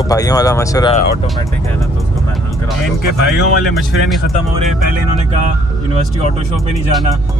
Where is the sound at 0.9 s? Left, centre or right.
Left.